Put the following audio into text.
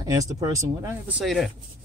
I asked the person, when I ever say that?